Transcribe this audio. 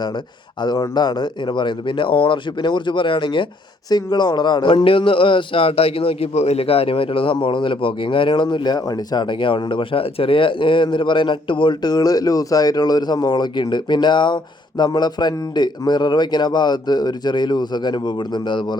അതുകൊണ്ടാണ് ഇങ്ങനെ പറയുന്നത്. പിന്നെ ഓണർഷിപ്പിനെ കുറിച്ച് പറയുകയാണെങ്കിൽ സിംഗിൾ ഓണറാണ്. വണ്ടി ഒന്ന് സ്റ്റാർട്ടാക്കി നോക്കിയപ്പോൾ വലിയ കാര്യമായിട്ടുള്ള സംഭവങ്ങളൊന്നുമില്ല, പുകയും കാര്യങ്ങളൊന്നുമില്ല. വണ്ടി സ്റ്റാർട്ടാക്കി ആവുന്നുണ്ട്. പക്ഷേ ചെറിയ എന്നിട്ട് പറയുക നട്ട് ബോൾട്ടുകൾ ലൂസായിട്ടുള്ള ഒരു സംഭവങ്ങളൊക്കെ ഉണ്ട്. പിന്നെ ആ നമ്മളെ ഫ്രണ്ട് മിറർ വയ്ക്കുന്ന ആ ഭാഗത്ത് ഒരു ചെറിയ ലൂസൊക്കെ അനുഭവപ്പെടുന്നുണ്ട്. അതുപോലെ.